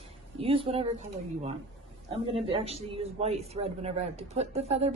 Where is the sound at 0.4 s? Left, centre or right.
Centre.